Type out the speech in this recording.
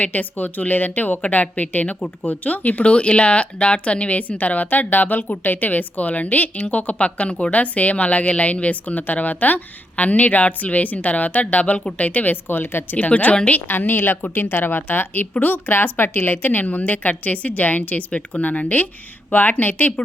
పెట్టేసుకోవచ్చు, లేదంటే ఒక డాట్ పెట్టైనా కుట్టుకోవచ్చు. ఇప్పుడు ఇలా డాట్స్ అన్ని వేసిన తర్వాత డబల్ కుట్టు అయితే వేసుకోవాలండి. ఇంకొక పక్కన కూడా సేమ్ అలాగే లైన్ వేసుకున్న తర్వాత అన్ని డాట్స్ వేసిన తర్వాత డబల్ కుట్టు అయితే వేసుకోవాలి ఖచ్చితంగా. ఇప్పుడు చూడండి, అన్ని ఇలా కుట్టిన తర్వాత ఇప్పుడు క్రాస్ పట్టీలు అయితే నేను ముందే కట్ చేసి జాయింట్ చేసి పెట్టుకున్నానండి. వాటిని అయితే ఇప్పుడు